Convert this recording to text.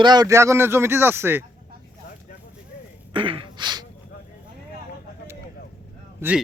ওরা ড্রাগনের জমিতে যাচ্ছে। জি।